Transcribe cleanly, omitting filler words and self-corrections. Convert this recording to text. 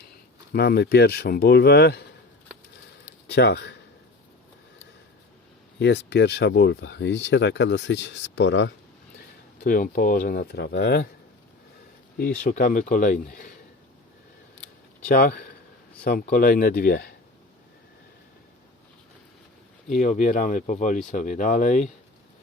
Mamy pierwszą bulwę. Ciach. Jest pierwsza bulwa. Widzicie, taka dosyć spora. Tu ją położę na trawę. I szukamy kolejnych. Ciach. Są kolejne dwie. I obieramy powoli sobie dalej.